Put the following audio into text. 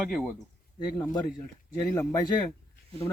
કેવું હતું? એક નંબર રિઝલ્ટ. જેની લંબાઈ છે હું તમને.